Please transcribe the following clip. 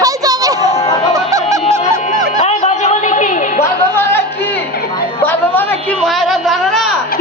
যাবে। এই বাজে মানে কি? বাজে মানে কি? বাজে মানে কি মায়েরা জানে না?